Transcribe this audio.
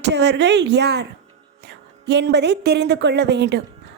மற்றவர்கள் யார் என்பதை தெரிந்து கொள்ள வேண்டும்.